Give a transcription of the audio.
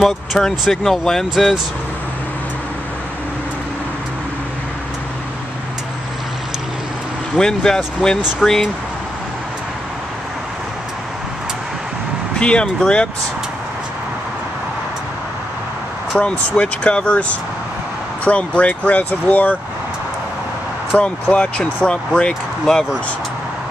Smoke turn signal lenses, Windvest windscreen, PM grips, chrome switch covers, chrome brake reservoir, chrome clutch and front brake levers.